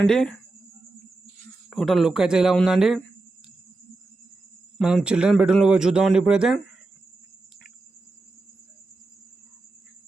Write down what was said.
అండి. Total look అయితే ఇలా ఉందండి. మనం చిల్డ్రన్ బెడ్రూమ్లో పోయి చూద్దామండి ఇప్పుడైతే.